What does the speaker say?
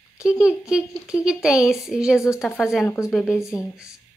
O que tem esse Jesus tá fazendo com os bebezinhos?